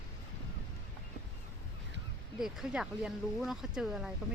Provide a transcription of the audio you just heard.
เด็กเขาอยากเรียนรู้เนาะเขาเจออะไรก็ไม่